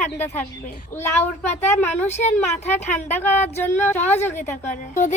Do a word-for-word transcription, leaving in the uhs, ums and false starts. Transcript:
ঠান্ডা থাকবে। লাউর পাতা মানুষের মাথা ঠান্ডা করার জন্য সহযোগিতা করে।